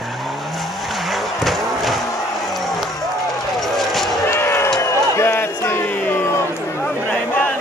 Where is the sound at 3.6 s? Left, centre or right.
Centre.